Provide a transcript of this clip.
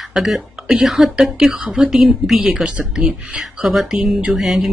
अगर यहाँ तक कि ख़वातीन भी ये कर सकती हैं, ख़वातीन जो हैं।